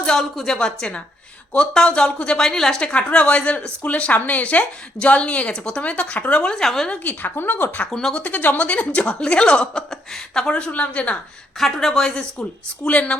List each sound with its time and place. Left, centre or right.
0.0 s a woman's voice: centre
2.4 s a woman's voice: centre; by 5.5 s left
5.5 s speech: centre
5.8 s a woman's voice: left
6.6 s speech: centre
7.0 s speech: left
7.9 s speech: centre
8.1 s a woman's voice: left; by 10.5 s centre
10.5 s a woman's voice: left
11.5 s speech: centre; by 13.1 s left